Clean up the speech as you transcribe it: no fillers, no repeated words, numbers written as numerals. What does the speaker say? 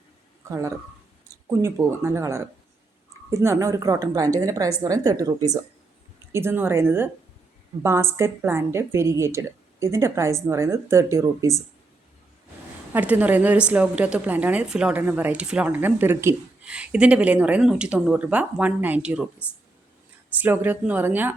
Colour, കുഞ്ഞു പൂവ്, നല്ല കളർ. ഇതെന്ന് പറഞ്ഞാൽ ഒരു ക്രോട്ടൺ പ്ലാന്റ്. ഇതിന്റെ പ്രൈസ് എന്ന് പറയുന്നത് 30 റുപ്പീസ്. ഇതെന്ന് പറയുന്നത് basket plant variegated. ഇതിന്റെ പ്രൈസ് എന്ന് പറയുന്നത് 30 റുപ്പീസ്. അടുത്തെന്ന് പറയുന്നത് ഒരു slow growth plant ആണ്. Philodendron variety, philodendron Birkin. ഇതിന്റെ വിലയെന്ന് പറയുന്നത് 190 രൂപ, 190 rupees. Slow growth എന്ന് പറഞ്ഞാൽ.